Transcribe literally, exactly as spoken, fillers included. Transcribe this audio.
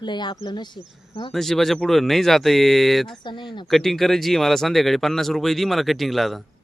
आपलं आपलं नशीब हं? नशिबाच्या पुढं नाही जाता येत. असं नाही ना. कटिंग करायची मला संध्याकाळी, पन्नास रुपये दी मला कटिंगला आता.